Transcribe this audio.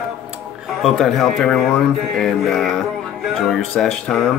Hope that helped everyone, and enjoy your sesh time.